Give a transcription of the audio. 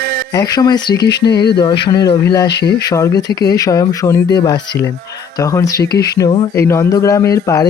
একসময় শ্রীকৃষ্ণের দর্শনের অভিলাষে স্বর্গ থেকে স্বয়ং শনিদেব আসছিলেন। তখন শ্রীকৃষ্ণ এই নন্দগ্রামের পাড়ে।